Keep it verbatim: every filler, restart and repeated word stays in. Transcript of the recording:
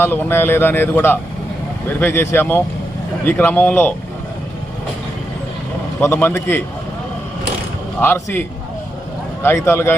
ఉన్నాయా లేదా అనేది కూడా వెరిఫై చేశాము. ఈ క్రమంలో కొంతమందికి ఆర్సీ కాగితాలు కానీ.